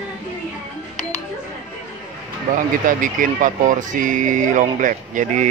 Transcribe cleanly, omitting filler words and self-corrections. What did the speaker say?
Bang, kita bikin 4 porsi long black. Jadi